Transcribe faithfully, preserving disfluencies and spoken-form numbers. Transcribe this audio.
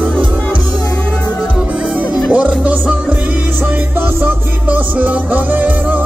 Por tu sonrisa y tus ojitos lo tolero.